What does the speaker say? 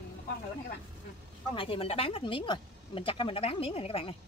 Con nữa này các bạn. Con này thì mình đã bán hết miếng rồi, mình chặt ra mình đã bán miếng rồi này các bạn này.